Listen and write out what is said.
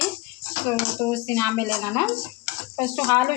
So ತೋರಿಸ್ತೀನಿ ಆಮೇಲೆ. ನಾನು ಫಸ್ಟು ಹಾಲು.